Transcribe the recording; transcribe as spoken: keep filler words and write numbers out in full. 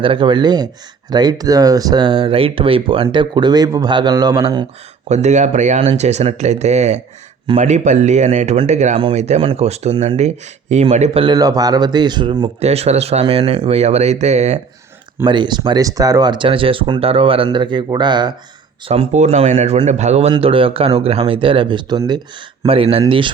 ఎదరకు వెళ్ళి right right వైపు అంటే కుడివైపు భాగంలో మనం కొద్దిగా ప్రయాణం చేసినట్లయితే మడిపల్లి అనేటువంటి గ్రామం అయితే మనకు వస్తుందండి. ఈ మడిపల్లిలో పార్వతీ ముక్తేశ్వర స్వామి అని ఎవరైతే మరి స్మరిస్తారో, అర్చన చేసుకుంటారో వారందరికీ కూడా సంపూర్ణమైనటువంటి భగవంతుడి యొక్క అనుగ్రహం అయితే లభిస్తుంది. మరి నందీశ్వర.